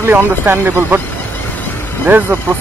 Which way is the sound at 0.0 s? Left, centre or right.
Right.